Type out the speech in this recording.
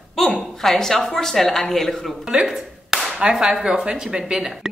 Boom, ga je jezelf voorstellen aan die hele groep. Gelukt? High five girlfriend, je bent binnen.